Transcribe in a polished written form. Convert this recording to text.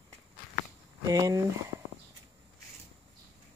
And.